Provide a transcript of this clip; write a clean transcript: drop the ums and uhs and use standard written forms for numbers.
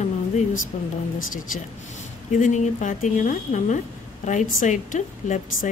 நம்ம வந்து யூஸ் பண்ணுறோம் அந்த ஸ்டிச்சை. இது நீங்கள் பார்த்தீங்கன்னா நம்ம right side to left side.